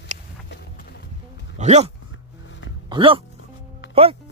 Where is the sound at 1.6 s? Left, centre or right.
Centre.